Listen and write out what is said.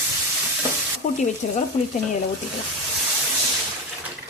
கூட்டி வச்சிருக்கிற புளி தண்ணி இதில் ஊற்றிக்கலாம்.